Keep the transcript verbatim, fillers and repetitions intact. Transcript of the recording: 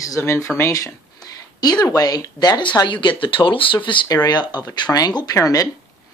Of information. Either way, that is how you get the total surface area of a triangle pyramid.